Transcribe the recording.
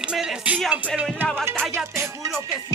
Me decían, pero en la batalla te juro que sí.